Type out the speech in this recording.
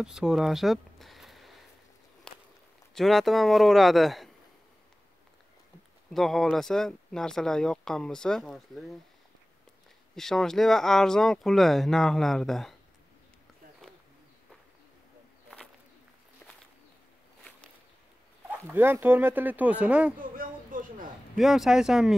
So'rashib jo'natib ham boraveradi. Xudo xohlasa, narsalar yoqqan bo'lsa, ishonchli va arzon, qulay narxlarda. Bu ham 4 metrlik to'sin, ha? Bu ham xuddi o'shana. Bu ham 80 ming.